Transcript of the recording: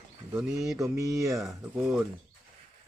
ตัวนี้ตัวเมียทุกคน